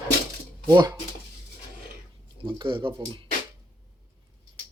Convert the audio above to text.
โอ้ บังเกอร์ครับผม